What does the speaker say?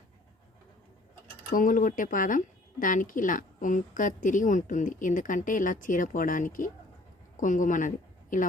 కొంగులు కొట్టే పాదం దానికి ఇలా వంక తిరిగి ఉంటుంది, ఎందుకంటే ఇలా చీరపోవడానికి కొంగు మనది ఇలా.